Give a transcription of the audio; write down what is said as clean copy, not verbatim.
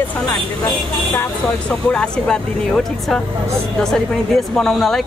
छन्, हामीले त साथ सहयोग सपोर्ट आशीर्वाद दिने हो, ठिक छ। जसरी पनि देश बनाउनलाई।